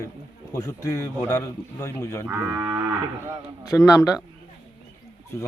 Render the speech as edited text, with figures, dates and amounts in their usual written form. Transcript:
65 border loi mui join diyong. Sir, namta?